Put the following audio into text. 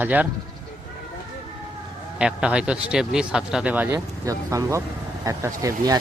হাজার। একটা হয়তো স্টেপনি 7টাতে বাজে যত সম্ভব, একটা স্টেপনি।